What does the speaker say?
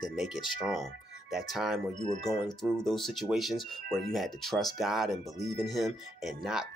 To make it strong. That time where you were going through those situations where you had to trust God and believe in him and not